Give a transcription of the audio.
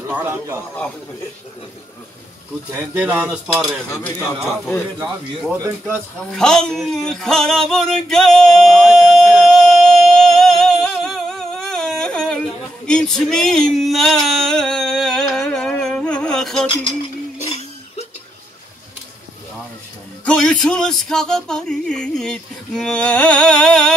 Քու թենդել անսպառ է։ Քան քարավոր ընկել ինձ մի նախատի։ Գոյությունս գաղափարիդ։